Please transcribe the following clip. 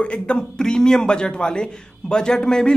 एकदम premium budget वाले, budget में भी।